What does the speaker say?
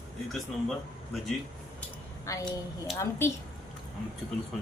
एकच नंबर भजी. आणि ही आमटी. आमची पण.